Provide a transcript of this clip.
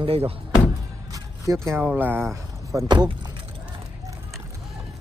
Đây rồi. Tiếp theo là phần cốp.